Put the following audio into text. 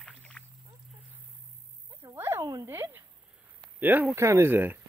That's a little one, dude. Yeah, what kind is that?